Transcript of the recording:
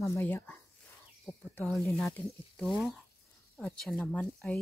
Mamaya, puputulin natin ito. At siya naman ay